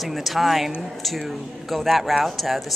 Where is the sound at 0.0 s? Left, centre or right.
Centre.